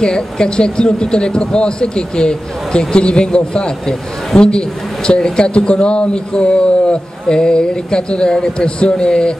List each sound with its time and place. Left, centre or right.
0.0 s a man's voice: centre